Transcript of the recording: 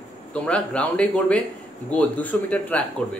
তোমরা গ্রাউন্ডেই করবে, গোল 200 metre track করবে।